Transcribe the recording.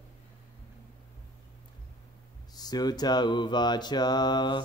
Suta Uvacha.